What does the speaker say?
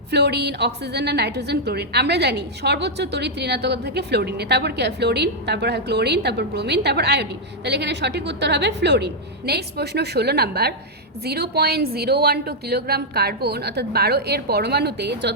Fluorine, oxygen না nitrogen, chlorine. আমরা জানি সর্বোচ্চ তড়িৎ ঋণাত্মকতা থাকে ফ্লোরিনে, তারপর কি হয়? ফ্লোরিন, তারপর হয় ক্লোরিন, তারপর ব্রোমিন, তারপর আয়োডিন। তাহলে এখানে সঠিক উত্তর হবে ফ্লোরিন। নেক্সট প্রশ্ন 16 number, 0.012 kilogram carbon অর্থাৎ 12 এর পরমাণুতে